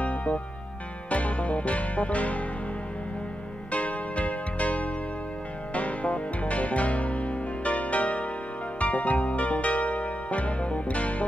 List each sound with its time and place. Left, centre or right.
0.0 s music: left
3.7 s music: left